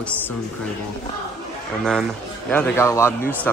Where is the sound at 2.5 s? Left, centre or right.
Centre.